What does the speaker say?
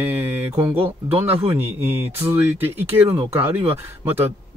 今後どんな風に続いていけるのか、あるいはまた